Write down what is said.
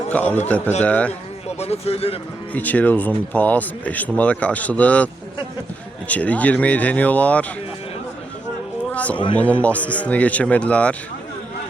Karlıtepe'de içeri uzun bir pas. 5 numara karşıladı. İçeri girmeyi deniyorlar. Savunmanın baskısını geçemediler.